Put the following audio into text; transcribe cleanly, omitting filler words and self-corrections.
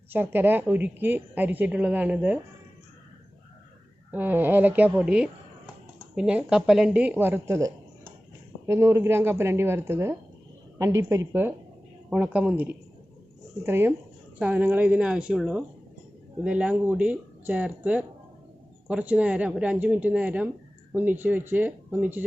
ശർക്കര ഉരുക്കി അരിച്ചിട്ടുള്ളതാണിത്. ഏലക്കാപ്പൊടി, പിന്നെ കപ്പലണ്ടി വറുത്തത്, ഒരു 100 ഗ്രാം കപ്പലണ്ടി വറുത്തത്, അണ്ടിപ്പരിപ്പ്, ഉണക്കമുന്തിരി. ഇത്രയും സാധനങ്ങളെ ഇതിനാവശ്യമുള്ളൂ. ഇതെല്ലാം കൂടി ചേർത്ത് കുറച്ച് നേരം, ഒരു 5 മിനിറ്റ് നേരം ഒന്നിച്ച് വെച്ച് ഒന്നിച്ച്.